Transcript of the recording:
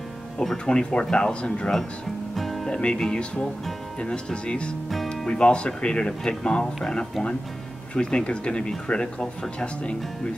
Over 24,000 drugs that may be useful in this disease. We've also created a pig model for NF1, which we think is going to be critical for testing new